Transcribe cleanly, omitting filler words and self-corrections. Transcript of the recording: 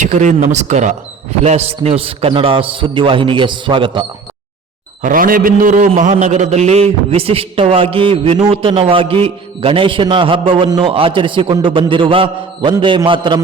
ವೀಕ್ಷಕರೇ ನಮಸ್ಕಾರ. Flash news Kannada ಸುದ್ದಿವಾಹಿನಿಗೆ ಸ್ವಾಗತ. ರಾಣೆಬೆನ್ನೂರು ಮಹಾನಗರದಲ್ಲಿ ವಿಶಿಷ್ಟವಾಗಿ ವಿನೂತನವಾಗಿ ಗಣೇಶನ ಹಬ್ಬವನ್ನು ಆಚರಿಸಿಕೊಂಡು ಬಂದಿರುವ ವಂದೇ ಮಾತರಂ.